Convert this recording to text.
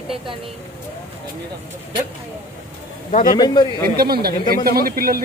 అని. ఏమైంది మరి? ఎంతమంది పిల్లలు?